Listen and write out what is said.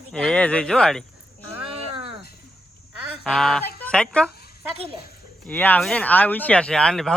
એ જોઈ જો આડી. હા, સાઈડ તો. સાખી લે. એ આવે છે ને, આ હોશિયાર છે આને.